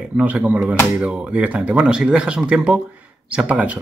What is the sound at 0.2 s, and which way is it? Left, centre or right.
Speech, right.